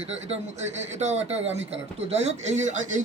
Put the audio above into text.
এটাও একটা রানি কালার। তো যাই হোক, এই এই।